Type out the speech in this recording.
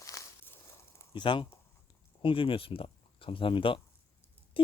이상 홍주미였습니다. 감사합니다.